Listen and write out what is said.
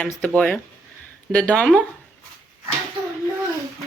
З тобою? Додому?